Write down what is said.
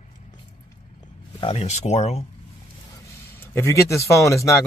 Out here, squirrel. If you get this phone, it's not